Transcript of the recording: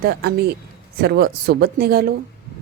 तर आम्ही सर्व सोबत निघालो.